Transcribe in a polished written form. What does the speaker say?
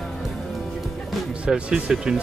Celle-ci, c'est une